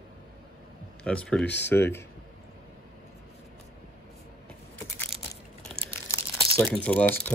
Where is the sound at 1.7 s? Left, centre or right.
Centre.